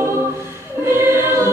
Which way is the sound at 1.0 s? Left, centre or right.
Right.